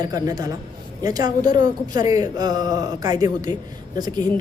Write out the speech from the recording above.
करण्यात आला. याच्या अगोदर खूप सारे कायदे होते, जसं की हिंदू.